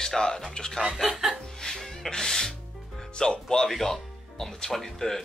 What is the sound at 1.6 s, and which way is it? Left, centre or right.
Music, centre.